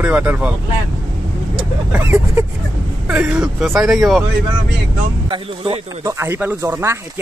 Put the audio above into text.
Waterfall. তো চাই থাকিব। এইবাৰ আমি একদম তো আহি পালো ঝৰ্ণা। এতিয়া।